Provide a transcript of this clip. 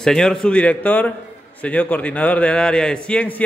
Señor subdirector, señor coordinador del área de ciencia.